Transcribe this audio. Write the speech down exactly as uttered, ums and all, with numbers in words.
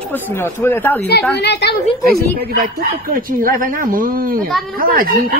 Tipo assim, ó, tu tá ali, não tá? Né? Tava vindo comigo. Aí você pega e vai tudo pro cantinho lá e vai na manha. Caladinho.